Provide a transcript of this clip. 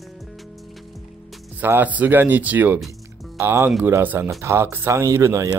さすが日曜日、アングラーさんがたくさんいるのよ。